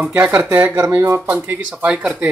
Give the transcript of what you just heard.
हम क्या करते हैं, गर्मी में पंखे की सफाई करते हैं।